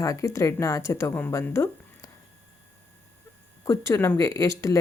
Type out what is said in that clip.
ಹಾಕಿ ಥ್ರೆಡ್ನ ಆಚೆ ತೊಗೊಂಬಂದು ಕುಚ್ಚು ನಮಗೆ ಎಷ್ಟು.